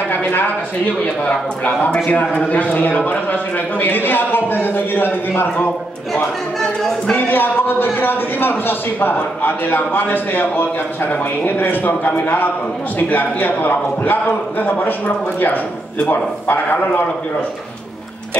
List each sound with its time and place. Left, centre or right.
0.1 s speech: left
1.2 s a man's voice: left
7.2 s a man's voice: left
16.1 s a man's voice: left